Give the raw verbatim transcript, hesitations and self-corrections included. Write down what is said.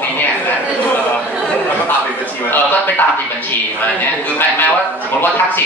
นี้เนี่ยนะเออ แล้วก็ตามเป็นบัญชี เออก็ไปตามติดบัญชีอะไรเนี้ยคือแม้แม้ว่าสมมติว่าทักษิณ